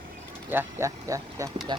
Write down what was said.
Gel gel gel gel gel.